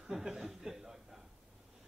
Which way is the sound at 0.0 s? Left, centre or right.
Centre.